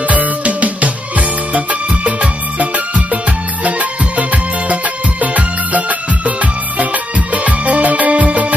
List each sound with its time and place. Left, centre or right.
0.1 s music: right